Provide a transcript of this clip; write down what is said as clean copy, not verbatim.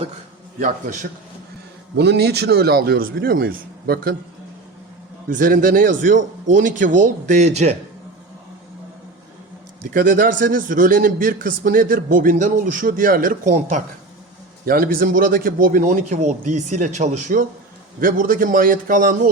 Yaklaşık. Bunu niçin öyle alıyoruz biliyor muyuz? Bakın. Üzerinde ne yazıyor? 12 volt DC. Dikkat ederseniz rölenin bir kısmı nedir? Bobinden oluşuyor. Diğerleri kontak. Yani bizim buradaki bobin 12 volt DC ile çalışıyor. Ve buradaki manyetik alan ne